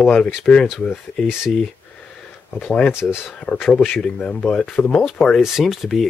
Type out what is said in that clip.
A lot of experience with AC appliances or troubleshooting them, but for the most part it seems to be